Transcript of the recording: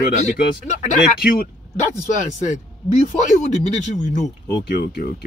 Brother, because No, they killed. That is why I said before even the military will know. Okay.